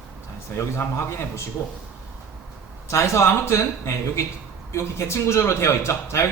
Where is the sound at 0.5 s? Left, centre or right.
Left.